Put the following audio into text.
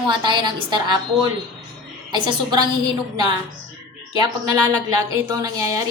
Kumuha tayo ng star apple. Ay sa sobrang hihinog na, kaya pag nalalaglag, ito ang nangyayari.